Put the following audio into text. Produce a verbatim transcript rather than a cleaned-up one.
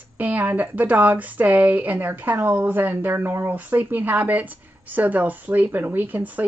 And the dogs stay in their kennels and their normal sleeping habits, so they'll sleep and we can sleep.